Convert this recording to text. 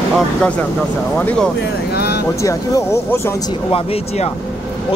啊，唔該晒，唔該晒。我話呢個咩嚟㗎？我知啊，因為我上次我話俾你知啊。我。